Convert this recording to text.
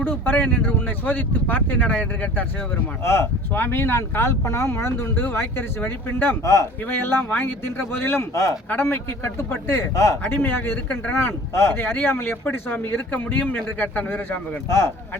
பறையன் என்று உன்னை சோதித்து பார்த்தேனடா என்று கேட்டார் சிவபெருமான். சுவாமி, நான் கால் பணம், முழந்துண்டு, வாய்க்கரிசி வழிப்பிண்டம் இவையெல்லாம் வாங்கி தின்ற போதிலும் கடமைக்கு கட்டுப்பட்டு அடிமையாக இருக்கின்ற நான் இதை அறியாமல் எப்படி சுவாமி இருக்க முடியும் என்று கேட்டான் வீரசாம்பகன்.